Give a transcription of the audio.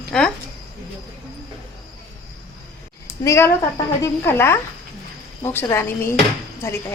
निघालो आता हळदी कुंकाला. मोक्षदा आणि मी झाली तयार.